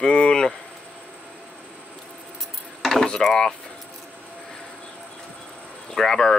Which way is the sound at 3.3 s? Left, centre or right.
Centre.